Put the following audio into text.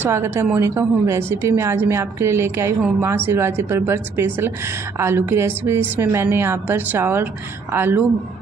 स्वागत है Monika home recipe में। आज मैं आपके लिए लेके आई हूँ महाशिवरात्रि पर व्रत स्पेशल आलू की रेसिपी। इसमें मैंने यहाँ पर चावल, आलू,